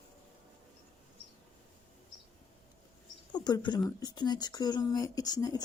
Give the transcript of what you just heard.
Bu pırpırımın üstüne çıkıyorum ve içine 3